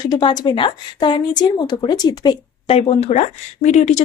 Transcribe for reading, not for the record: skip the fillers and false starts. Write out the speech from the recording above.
শুধু বাঁচবে না, তারা নিজের মতো করে জিতবে। তাই বন্ধুরা, ভিডিওটি